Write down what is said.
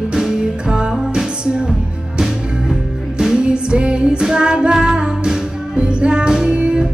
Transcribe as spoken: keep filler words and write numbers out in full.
Will you call soon? These days fly by without you.